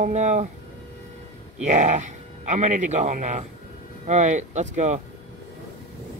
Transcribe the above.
Home now? Yeah, I'm ready to go home now. Alright, let's go.